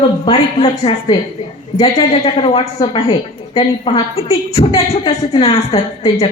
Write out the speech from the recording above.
बारीक लक्ष असते. ज्याच्या ज्याच्याकडे व्हॉट्सअप आहे त्यांनी पहा, किती छोट्या छोट्या सूचना असतात त्यांच्या.